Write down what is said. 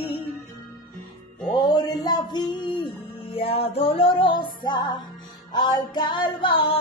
Por la vía dolorosa al Calvario.